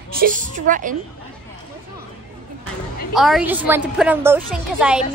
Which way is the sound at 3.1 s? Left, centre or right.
Centre.